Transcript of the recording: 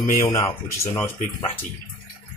Meal now, which is a nice big ratty.